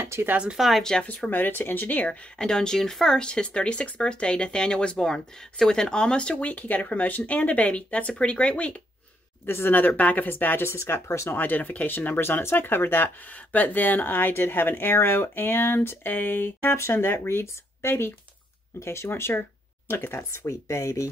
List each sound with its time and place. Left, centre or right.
0.0 s a sound: right
0.6 s speech: centre
1.0 s speech: left
2.3 s speech: centre
9.5 s speech: left
11.3 s speech: left
12.2 s speech: left